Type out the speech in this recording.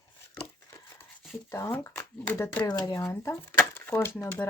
І так, буде три варіанти. Кожен обирає.